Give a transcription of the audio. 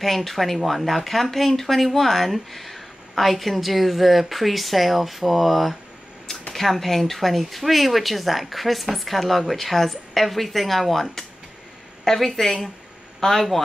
Campaign 21. Now, Campaign 21, I can do the pre-sale for Campaign 23, which is that Christmas catalog, which has everything I want. Everything I want.